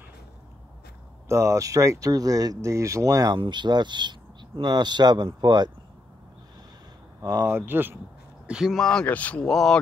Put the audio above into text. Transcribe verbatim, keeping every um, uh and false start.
Uh, straight through the these limbs. That's uh, seven foot. Uh, just humongous log.